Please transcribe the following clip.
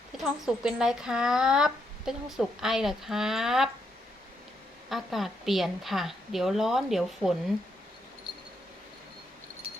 พี่ทองสุกเป็นไรครับ พี่ทองสุกไอเหรอครับ อากาศเปลี่ยนค่ะ เดี๋ยวร้อนเดี๋ยวฝน